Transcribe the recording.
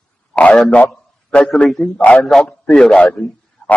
I am not speculating. I am not theorizing.